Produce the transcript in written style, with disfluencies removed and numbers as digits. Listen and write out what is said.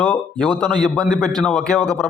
యువతను ఇబ్బంది పెట్టిన ఒకే ఒక.